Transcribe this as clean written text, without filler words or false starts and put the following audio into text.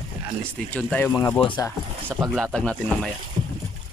Yan, stay tuned tayo mga boss sa paglatag natin mamaya.